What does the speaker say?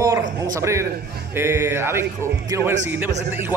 Vamos a ver, quiero ver si debe ser igual.